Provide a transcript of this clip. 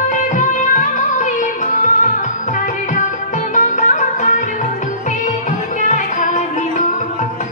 দয়াময়ী মা, তার রক্ত মাখা কালো রূপে গোটা কালী মা।